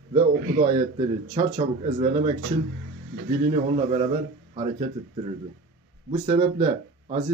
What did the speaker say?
Ve okuduğu ayetleri çarçabuk ezberlemek için dilini onunla beraber hareket ettirirdi. Bu sebeple Aziz